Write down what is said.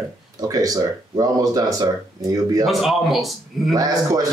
Okay, sir. We're almost done, sir. And you'll be out. What's almost? Last question.